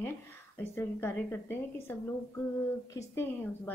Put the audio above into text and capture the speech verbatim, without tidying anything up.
हैं, इस तरह के कार्य करते हैं कि सब लोग खिंचते हैं उस बात।